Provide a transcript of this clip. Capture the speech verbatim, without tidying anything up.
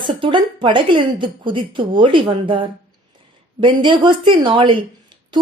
படகிலிருந்து குதித்து ஓடி வந்தார். பெந்தேகோஸ்தே நாளில்.